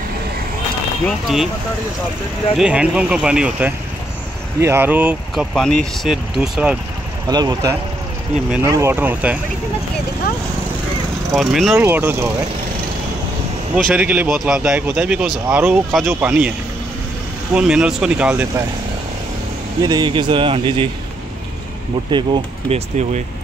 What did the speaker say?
क्योंकि जो हैंडपम्प का पानी होता है ये आरओ का पानी से दूसरा अलग होता है, ये मिनरल वाटर होता है। और मिनरल वाटर जो है वो शरीर के लिए बहुत लाभदायक होता है, because RO का जो पानी है वो मिनरल्स को निकाल देता है। ये देखिए किस तरह आंटी जी भुट्टे को बेचते हुए।